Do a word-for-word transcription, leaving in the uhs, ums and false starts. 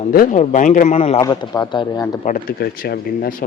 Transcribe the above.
வந்து ஒரு பயங்கரமான லாபத்தை பார்த்தாரு அந்த படத்துக்கு வச்சு அப்படின்னு தான்.